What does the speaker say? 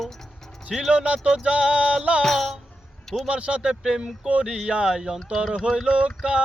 ছিল না তো জ্বালা, তোমার সাথে প্রেম করিয়া অন্তর হইল।